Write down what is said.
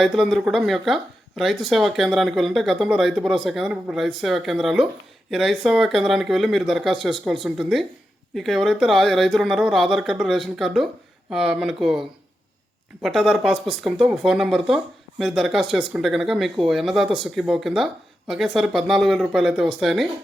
రైతులందరూ కూడా మీ యొక్క రైతు సేవా కేంద్రానికి వెళ్ళంటే, గతంలో రైతు భరోసా కేంద్రం, ఇప్పుడు రైతు సేవా కేంద్రాలు. ఈ రైతు సేవా కేంద్రానికి వెళ్ళి మీరు దరఖాస్తు చేసుకోవాల్సి ఉంటుంది. ఇక ఎవరైతే రైతులు ఉన్నారో వారు ఆధార్ card, ration card, మనకు పట్టాదారు పాస్ పుస్తకంతో, ఫోన్ నెంబర్తో మీరు దరఖాస్తు చేసుకుంటే కనుక మీకు అన్నదాత సుఖీభవ కింద ఒకేసారి 14,000 రూపాయలు అయితే వస్తాయని.